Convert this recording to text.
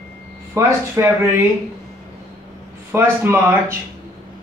1st February, 1st March.